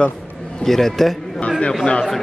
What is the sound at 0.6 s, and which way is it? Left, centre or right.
Speech, centre.